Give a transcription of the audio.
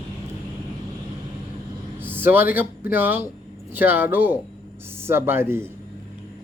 สวัสดีครับพี่น้องชาวโลกสบายดี.